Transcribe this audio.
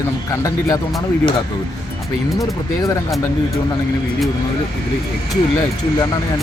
നമുക്ക് കണ്ടന്റ് ഇല്ലാത്തതുകൊണ്ടാണ് വീഡിയോ ഇടാത്തത്. അപ്പോൾ ഇന്നൊരു പ്രത്യേക തരം കണ്ടന്റ് കിട്ടിയുകൊണ്ടാണ് ഇങ്ങനെ വീഡിയോ ഇടുന്നത്. ഇതിൽ എച്ചു ഇല്ലാണ്ടാണ് ഞാൻ.